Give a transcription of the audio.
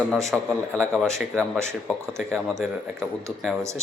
জন্য সকল এলাকাবাসী, গ্রামবাসীর পক্ষ থেকে আমাদের একটা উদ্যোগ নেওয়া হয়েছে।